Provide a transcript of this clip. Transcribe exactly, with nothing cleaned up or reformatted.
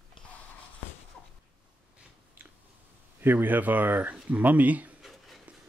Here we have our mummy.